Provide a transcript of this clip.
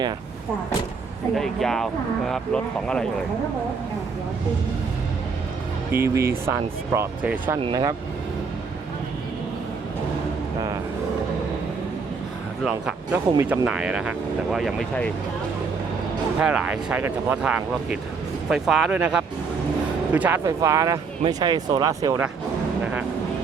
เนี่ยอยู่ได้อีกยาวนะครับ รถของอะไรเอ่ย EV Transportation นะครับ ลองขับก็คงมีจำหน่ายนะฮะ แต่ว่ายังไม่ใช่แพร่หลายใช้กันเฉพาะทางธุรกิจไฟฟ้าด้วยนะครับ คือชาร์จไฟฟ้านะ ไม่ใช่โซลาร์เซลล์นะ นะฮะ